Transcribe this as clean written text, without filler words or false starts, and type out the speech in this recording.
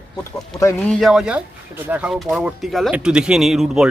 কোথায় নিয়ে যাওয়া যায় সেটা দেখাবো পরবর্তীকালে। একটু দেখিয়ে নিই রুট বল।